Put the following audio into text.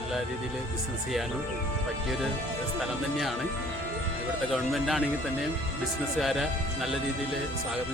നല്ല രീതിയിൽ ബിസിനസ് ചെയ്യാനും പറ്റിയൊരു സ്ഥലം തന്നെയാണ്. ഇവിടുത്തെ ഗവൺമെൻറ് ആണെങ്കിൽ തന്നെയും ബിസിനസ്സുകാരെ നല്ല രീതിയിൽ സ്വാഗതം.